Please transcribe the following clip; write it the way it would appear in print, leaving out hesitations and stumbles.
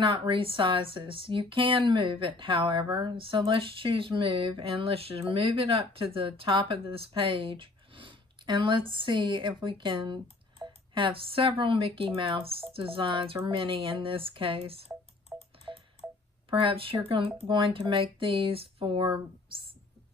Not resize this. You can move it, however. So let's choose move, and let's just move it up to the top of this page. And let's see if we can have several Mickey Mouse designs, or many in this case. Perhaps you're going to make these for